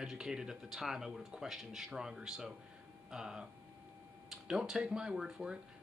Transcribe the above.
Educated at the time, I would have questioned stronger. So don't take my word for it.